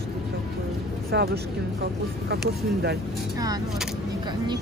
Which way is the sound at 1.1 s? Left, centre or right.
Right.